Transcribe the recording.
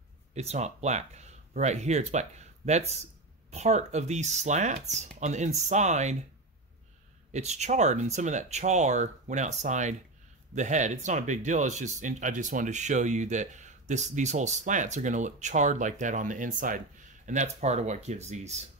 It's not black. But right here, it's black. That's part of these slats on the inside. It's charred, and some of that char went outside the head. It's not a big deal. It's just, I just wanted to show you that these whole slats are going to look charred like that on the inside, and that's part of what gives these